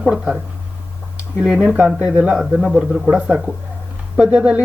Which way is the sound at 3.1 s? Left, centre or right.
Centre.